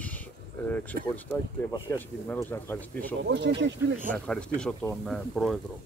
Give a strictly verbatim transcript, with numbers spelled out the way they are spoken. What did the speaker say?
Ε, ξεχωριστά και βαθιά συγκινημένος να ευχαριστήσω, να ευχαριστήσω τον ε, Πρόεδρο.